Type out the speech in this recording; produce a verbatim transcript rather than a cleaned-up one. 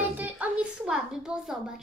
On jest słaby, bo zobacz.